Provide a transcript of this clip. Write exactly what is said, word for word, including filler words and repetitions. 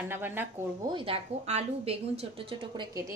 রান্নাবান্না করবো। দেখো আলু বেগুন ছোট ছোট করে কেটে।